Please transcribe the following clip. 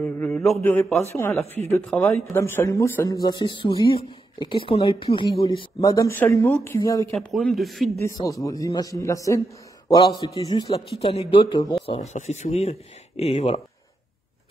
L'ordre de réparation, hein, la fiche de travail. Madame Chalumeau, ça nous a fait sourire. Et qu'est-ce qu'on avait pu rigoler. Madame Chalumeau qui vient avec un problème de fuite d'essence. Vous imaginez la scène. Voilà, c'était juste la petite anecdote. Bon, ça fait sourire. Et voilà.